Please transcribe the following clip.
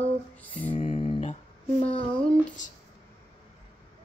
No. Moans.